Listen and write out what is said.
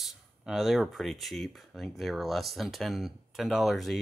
They were pretty cheap. I think they were less than $10 each.